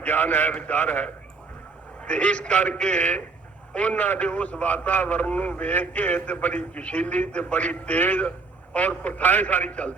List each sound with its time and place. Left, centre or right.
0.0 s a man's voice: left